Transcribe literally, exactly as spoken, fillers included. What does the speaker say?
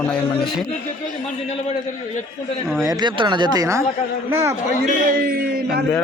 ఉన్నాయి మనిషి. ఆ, ఎట్లా చెప్తారన్న జత ఈయన? ఇరవై. బేరం.